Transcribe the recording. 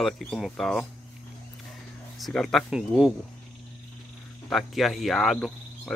Aqui como tá, ó. Esse galo tá com gogo. Tá aqui arriado. Olha.